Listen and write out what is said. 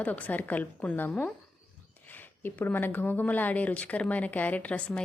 ఒకసారి కలుపుకుందాము. ఇప్పుడు మన ఘుమఘుమలాడే రుచికరమైన క్యారెట్ రసం.